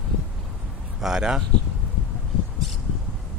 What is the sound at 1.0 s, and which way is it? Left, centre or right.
Speech, centre.